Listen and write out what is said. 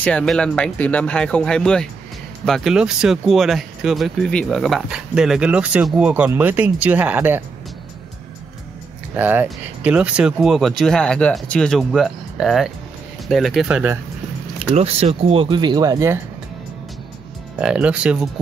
Xe mới lăn bánh từ năm 2020. Và cái lốp sơ cua đây, thưa với quý vị và các bạn, đây là cái lốp sơ cua còn mới tinh chưa hạ đấy ạ. Đấy, cái lốp sơ cua còn chưa hạ cơ ạ, chưa dùng cơ ạ. Đấy, đây là cái phần lốp sơ cua quý vị các bạn nhé. Đấy, lốp sơ cua.